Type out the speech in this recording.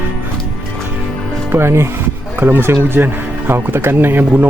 Apa ni? Kalau musim hujan, aku takkan naik gunung.